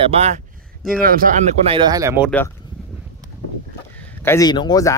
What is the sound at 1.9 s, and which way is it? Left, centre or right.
Speech, centre.